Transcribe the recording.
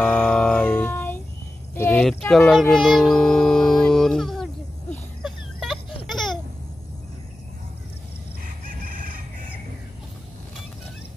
Red colour balloon.